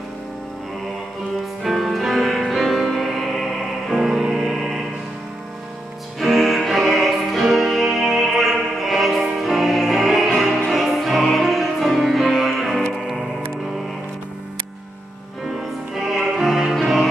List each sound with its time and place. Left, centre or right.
1.6 s music: centre
6.1 s music: centre
15.4 s music: centre